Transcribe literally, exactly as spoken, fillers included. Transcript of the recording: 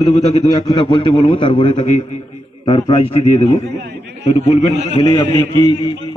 দেবো, তাকে দু এক কথা বলতে বলবো, তারপরে তাকে তার প্রাইজটি দিয়ে দেবো। একটু বলবেন খেলে আপনি কি।